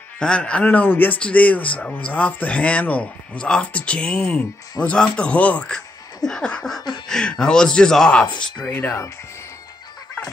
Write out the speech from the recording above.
I don't know. Yesterday I was off the handle. I was off the chain. I was off the hook. I was just off, straight up.